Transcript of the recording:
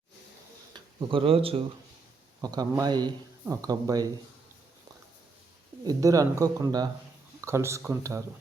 ఒకరోజు ఒక అమ్మాయి, ఒక అబ్బాయి ఇద్దరు అనుకోకుండా కలుసుకుంటారు.